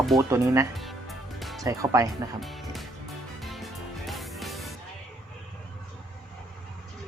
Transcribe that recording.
บูทตัวนี้นะ ใส่เข้าไปนะครับ